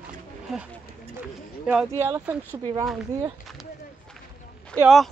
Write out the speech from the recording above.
Yeah, the elephant should be round here. Yeah.